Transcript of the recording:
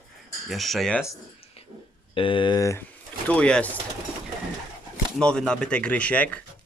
Jeszcze jest. Tu jest nowy nabytek Rysiek.